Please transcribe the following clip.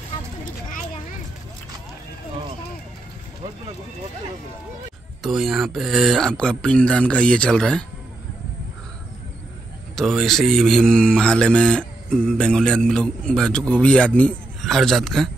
आपको दिखाएगा। तो यहाँ पे आपका पिंडदान का ये चल रहा है। तो ऐसे ही भी महालय में बंगाली आदमी लोग, जो भी आदमी हर जात का।